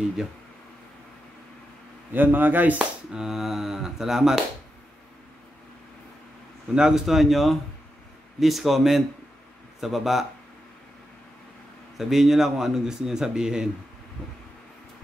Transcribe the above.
Video. Yan mga guys, salamat. Kung nagustuhan nyo, please comment sa baba. Sabihin nyo lang kung anong gusto nyo sabihin.